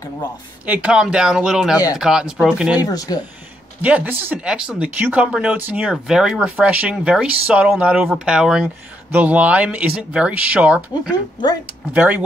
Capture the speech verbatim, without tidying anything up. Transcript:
Rough. It calmed down a little now yeah, that the cotton's broken in. The flavor's good. Yeah, this is an excellent. The cucumber notes in here are very refreshing, very subtle, not overpowering. The lime isn't very sharp. Mm-hmm, right. Very